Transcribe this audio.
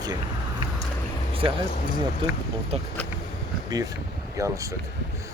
İşte hepimizin yaptığı ortak bir yanlışlık.